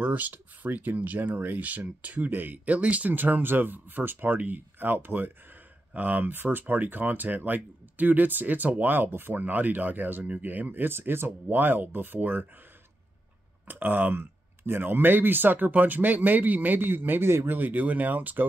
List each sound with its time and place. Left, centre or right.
0.0 s speech: right
13.7 s speech: right